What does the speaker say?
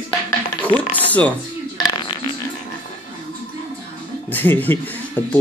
Goed zo. Dat.